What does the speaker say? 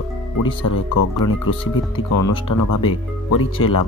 ଓଡ଼ିଶାର ଏକ ଅଗ୍ରଣୀ କୃଷିଭିତ୍ତିକ ଅନୁଷ୍ଠାନ ଭାବେ ପରିଚୟ ଲାଭ।